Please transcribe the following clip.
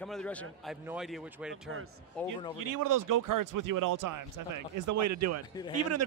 Come out of the dressing room, I have no idea which way to turn. Over and over again. You need one of those go-karts with you at all times, I think, is the way to do it. Even in the